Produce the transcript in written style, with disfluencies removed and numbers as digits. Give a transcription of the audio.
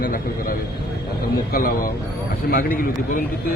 दाखल करावे, नंतर मोक्का लावावा अशी मागणी केली होती, परंतु ते.